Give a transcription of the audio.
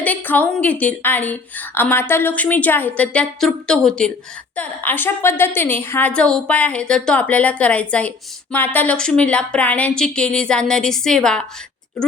ते खाऊन घेतील आणि माता लक्ष्मी ज्या आहे तर त्या तृप्त होतील. तर अशा पद्धतीने हा जो उपाय आहे तर तो आपल्याला करायचा आहे. माता लक्ष्मीला प्राण्यांची केली जाणारी सेवा.